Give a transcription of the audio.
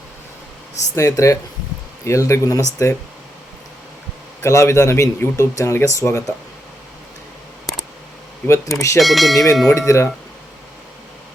ಸ್ನೇಹಿತರೆ, ಎಲ್ರಿಗೂ ನಮಸ್ತೆ. ಕಲಾವಿದ ನವೀನ್ ಯೂಟ್ಯೂಬ್ ಚಾನಲ್ಗೆ ಸ್ವಾಗತ. ಇವತ್ತಿನ ವಿಷಯ ಬಂದು ನೀವೇ ನೋಡಿದ್ದೀರಾ.